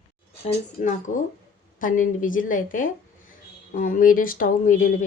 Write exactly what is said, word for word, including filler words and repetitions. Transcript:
Friends, నాకు పన్నెండు విజిల్లు అయితే medium stove medium.